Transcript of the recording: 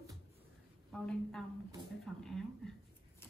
Bao đan tông của cái phần áo nè.